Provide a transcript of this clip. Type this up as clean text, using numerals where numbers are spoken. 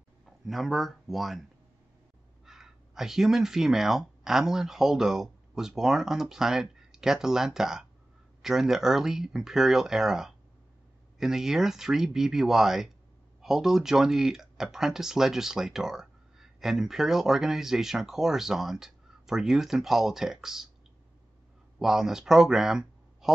Number 1. A human female, Amilyn Holdo, was born on the planet Gatalenta during the early Imperial era. In the year 3 BBY, Holdo joined the Apprentice Legislator, an imperial organization on Coruscant for youth in politics. While in this program,